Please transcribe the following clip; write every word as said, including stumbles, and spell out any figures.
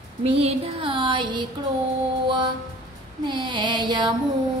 มิได้กลัว แม่อย่ามั